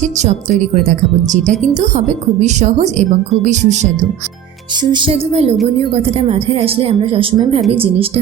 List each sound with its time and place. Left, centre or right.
0.0 s a woman's voice: right
4.8 s a woman's voice: centre